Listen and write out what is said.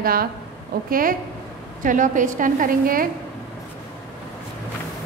Okay, चलो page turn करेंगे।